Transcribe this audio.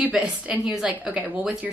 Cheapest. And he was like, okay, well, with your